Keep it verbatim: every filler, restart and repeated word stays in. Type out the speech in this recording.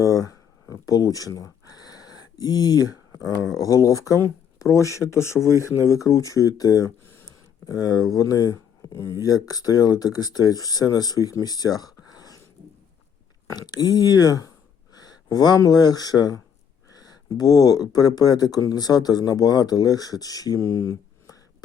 Получено. І е, головкам проще, то що ви їх не викручуєте, е, вони як стояли, так і стоять, все на своїх місцях. І вам легше, бо перепаяти конденсатор набагато легше, чим.